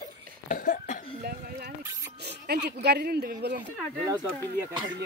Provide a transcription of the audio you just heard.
Anche gari nang de bolam.